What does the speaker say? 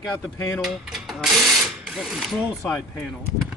Got the panel, the control side panel.